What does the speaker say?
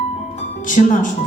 Чи нашу.